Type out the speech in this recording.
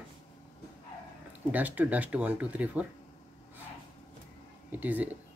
Dust dust 1 2 3 4. It is.